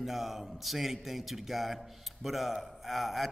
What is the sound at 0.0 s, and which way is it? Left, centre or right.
A man's voice, centre.